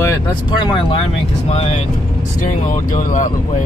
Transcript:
But that's part of my alignment because my steering wheel would go to that way.